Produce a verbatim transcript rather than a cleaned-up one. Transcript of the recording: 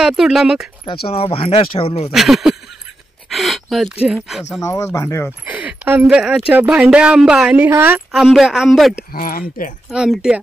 तोडला मग? त्याचं नाव भांड्याच ठेवलं होतं. अच्छा. त्याचं नावच भांडे होतं. आंबे, अच्छा, भांड्या आंबा आणि हा आंब आंबट. हा आमट्या. आमट्या.